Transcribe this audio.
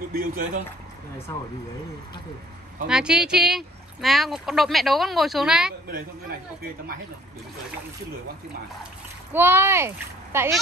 Bị ông chơi thôi. Này sau ở bị ấy thì cắt đi. Nào Chi Chi. Nào, mẹ đố con ngồi xuống đây. Bên đấy thôi, bên này ok, tao mài hết rồi. Để bên dưới nó chưa lười quá, chưa mài. Cô ơi, tại đi.